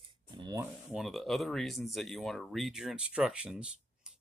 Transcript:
And one of the other reasons that you want to read your instructions